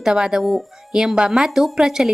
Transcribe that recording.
ವಾದವು ಎಂಬ ಮಾತು ಪ್ರಚಲಿತ.